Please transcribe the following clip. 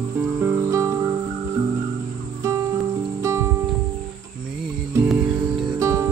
මේ නිහඬ.